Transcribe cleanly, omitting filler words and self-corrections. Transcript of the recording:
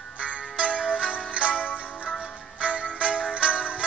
(no speech)